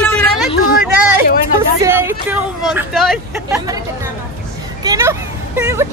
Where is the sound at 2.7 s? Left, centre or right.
Centre.